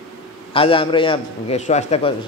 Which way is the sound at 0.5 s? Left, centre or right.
Centre.